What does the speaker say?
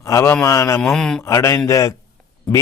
அவமானமும் அடைந்த.